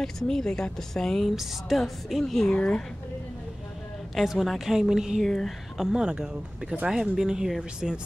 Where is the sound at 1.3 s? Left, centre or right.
Centre.